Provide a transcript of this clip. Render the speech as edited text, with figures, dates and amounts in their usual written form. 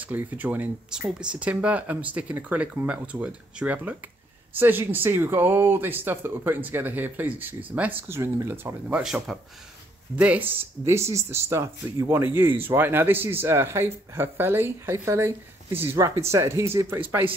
Glue for joining small bits of timber and sticking acrylic and metal to wood. Should we have a look? So as you can see, we've got all this stuff that we're putting together here. Please excuse the mess because we're in the middle of tidying the workshop up. This is the stuff that you want to use, right? Now this is Hafele. This is rapid set adhesive, but it's basically